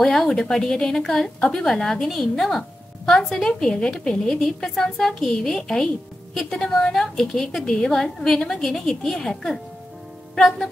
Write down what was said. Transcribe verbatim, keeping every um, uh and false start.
ඔයා උඩපඩියට එනකල් අපි බලාගෙන ඉන්නවා. පන්සලේ පියගැට පෙළේදී ප්‍රශංසා කීවේ ඇයි? හිතනවා නම් එක එක දේවල් වෙනම ගෙන හිතිය හැක. රත්න.